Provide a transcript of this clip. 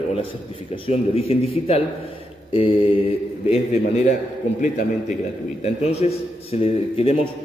O la certificación de origen digital es de manera completamente gratuita. Entonces, queremos